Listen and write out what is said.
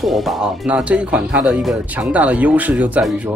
错吧啊。那这一款它的一个强大的优势就在于说，